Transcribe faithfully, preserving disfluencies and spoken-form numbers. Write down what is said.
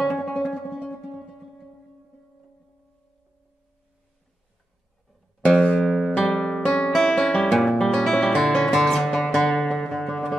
(no speech)